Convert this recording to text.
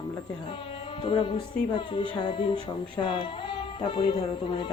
সামলাতে হয়। তোমরা বুঝতেই পারছো যে সারাদিন সংসার, তারপরে ধরো তোমাদের।